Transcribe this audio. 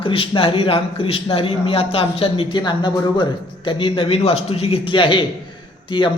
कृष्ण हरी, रामकृष्ण हरी. मी आता आमच्या नितीन अण्णाबरोबर त्यांनी नवीन वास्तू जी घेतली आहे ती.